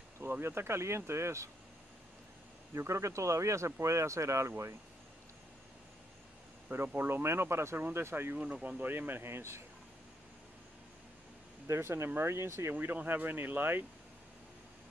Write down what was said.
Todavía está caliente eso. Yo creo que todavía se puede hacer algo ahí. Pero por lo menos para hacer un desayuno cuando hay emergencia. There's an emergency and we don't have any light.